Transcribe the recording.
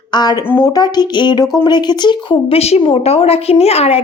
আর মোটা ঠিক এইরকম রেখেছি, খুব বেশি মোটাও রাখিনি আর।